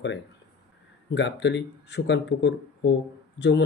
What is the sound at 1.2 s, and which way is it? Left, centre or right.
Speech, left.